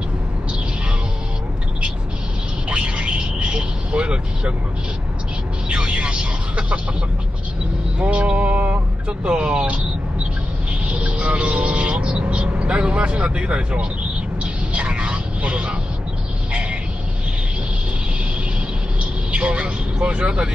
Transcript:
お昼に。声が聞きたくなって。よう言いますわ。もうちょっとだいぶマシになってきたでしょ。コロナ。コロナ。今週あたり。